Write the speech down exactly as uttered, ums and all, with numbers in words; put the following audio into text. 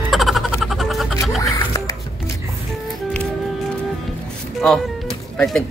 Oh, palit.